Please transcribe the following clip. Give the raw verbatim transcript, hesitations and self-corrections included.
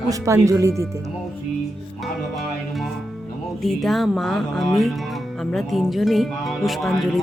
পুষ্পাঞ্জলি দিতে। দিদা, মা, আমি, আমরা তিনজনেই পুষ্পাঞ্জলি।